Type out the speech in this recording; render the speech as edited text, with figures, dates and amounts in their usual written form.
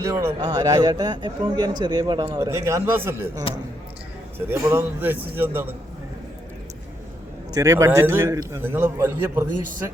വലിയ പടം. ആ, രാജേട്ടൻ എപ്പോഴും നോക്കിയാലും ചെറിയ പടമാന്ന് പറയുന്നത്. വലിയ ക്യാൻവാസ് അല്ലേ ഇത്? ചെറിയ പടം ഉദ്ദേശിച്ചത് എന്താണ്? ചെറിയ ബഡ്ജറ്റിൽ. നിങ്ങൾ വലിയ പ്രതീക്ഷ.